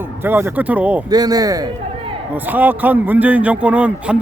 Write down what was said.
제가 이제 끝으로 네네. 사악한 문재인 정권은.